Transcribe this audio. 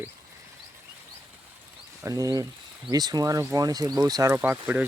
અને 20 ફુવારાનું પાણી છે, બહુ સારો પાક પડ્યો.